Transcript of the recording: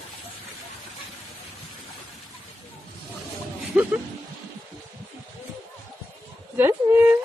じゃあね。